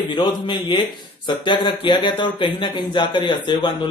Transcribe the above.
विरोध में ये सत्याग्रह किया गया था और कहीं ना कहीं जाकर ये असहयोग आंदोलन।